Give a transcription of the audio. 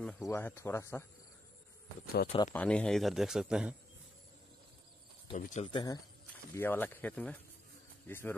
में हुआ है थोड़ा सा, तो थोड़ा थोड़ा पानी है इधर देख सकते हैं। तो अभी चलते हैं बिया वाला खेत में जिसमें।